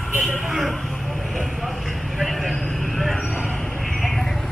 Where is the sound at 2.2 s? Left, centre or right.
Centre.